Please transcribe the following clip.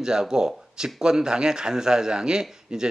자고 집권당의 간사장이 이제.